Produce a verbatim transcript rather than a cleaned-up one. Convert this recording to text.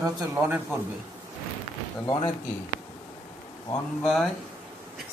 হচ্ছে লনের করবে। তা লনের কি? One by.